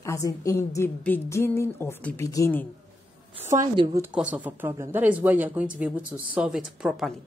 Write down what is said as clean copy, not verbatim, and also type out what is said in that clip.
As in the beginning of the beginning. Find the root cause of a problem. That is where you're going to be able to solve it properly.